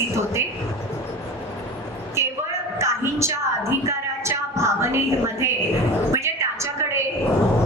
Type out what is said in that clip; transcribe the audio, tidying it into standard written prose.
होते. केवळ काहींच्या अधिकाराच्या भावनेमध्ये, म्हणजे त्याच्याकडे.